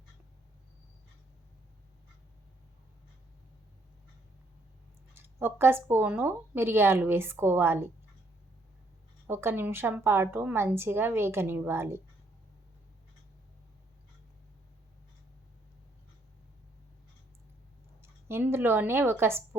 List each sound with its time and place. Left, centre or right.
5.1 s a woman's voice: centre
9.2 s a woman's voice: centre
18.0 s speech: centre